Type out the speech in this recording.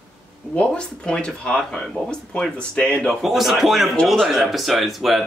What was the point of Hardhome? What was the point of the standoff? What was the point of all those episodes where